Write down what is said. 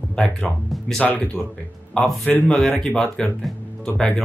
Background. मिसाल के तौर पे आप फिल्म वगैरह की बात करते हैं तो बैकग्राउंड।